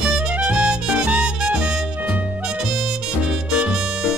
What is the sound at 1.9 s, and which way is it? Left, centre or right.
Music, right.